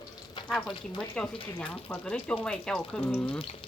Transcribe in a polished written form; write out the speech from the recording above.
ถ้าข่อยกินเบิดเจ้าสิกินหยังข่อยก็เลยจงไว้เจ้าครึ่งหนึง